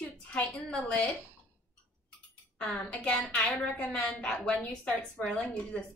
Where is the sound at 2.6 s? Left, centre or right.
Centre.